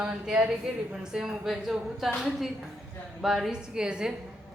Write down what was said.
તૈયારી કરી, પણ સેમુભાઈ જો હુતા નથી, બહાર હિંચકે છે.